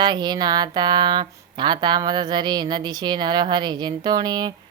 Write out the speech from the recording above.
घेना आता. आता मज जरी न दिशे नरहरी जिंतोणी.